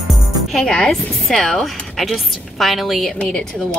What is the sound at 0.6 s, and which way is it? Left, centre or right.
A woman's voice, centre.